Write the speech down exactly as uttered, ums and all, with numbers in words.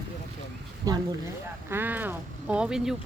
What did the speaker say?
งานบุญแล้ว อ้าวอ๋อวินยู